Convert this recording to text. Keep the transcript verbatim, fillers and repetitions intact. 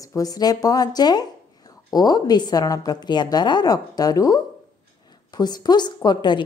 ଫୁସଫୁସରେ ପହଞ୍ଚେ ଓ ବିସରଣ ପ୍ରକ୍ରିୟା ଦ୍ୱାରା ରକ୍ତରୁ ଫୁସଫୁସ କୋଟରୀ।